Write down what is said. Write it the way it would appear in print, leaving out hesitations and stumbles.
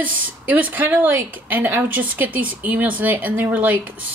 It was kind of like, and I would just get these emails and they were like